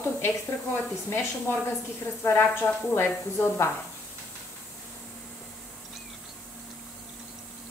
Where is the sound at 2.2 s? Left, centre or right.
Left.